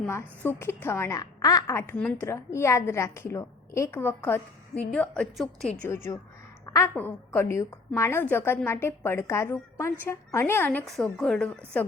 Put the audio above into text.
સુખી થવાના આ 8 મંત્ર યાદ રાખી લો. એક વખત વિડીયો અચૂકથી જોજો. આ કળિયુગ માનવ જગત માટે પડકારરૂપ પણ છે અને અનેક સગવડ.